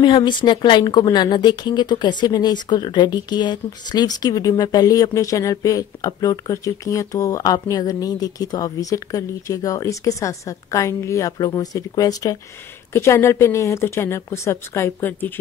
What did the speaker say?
हम इस neck line को बनाना देखेंगे तो कैसे मैंने इसको रेडी किया है। स्लीव्स की वीडियो मैं पहले ही अपने चैनल पे अपलोड कर चुकी हूँ, तो आपने अगर नहीं देखी तो आप विजिट कर लीजिएगा। और इसके साथ साथ काइंडली आप लोगों से रिक्वेस्ट है कि चैनल पे नए हैं तो चैनल को सब्सक्राइब कर दीजिए।